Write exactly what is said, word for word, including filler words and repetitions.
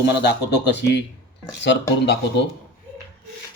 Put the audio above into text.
तुम्हाला दाखवतो कशी सर्व करून दाखवतो.